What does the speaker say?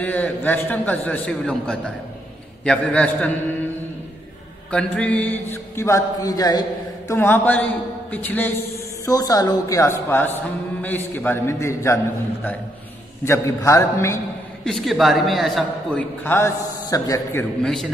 Western culture से belong करता है या फिर वेस्टर्न कंट्रीज की बात की जाए तो वहाँ पर पिछले 100 सालों के आसपास हमें इसके बारे में जानने को मिलता है, जबकि भारत में इसके बारे में ऐसा कोई खास सब्जेक्ट के रूप में इसे।